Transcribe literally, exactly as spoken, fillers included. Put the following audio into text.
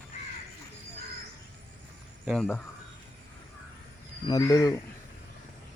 വേണ്ട, നല്ലൊരു.